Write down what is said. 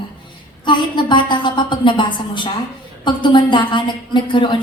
Kahit na bata ka pa, pag nabasa mo siya, pag tumanda ka, nagkaroon.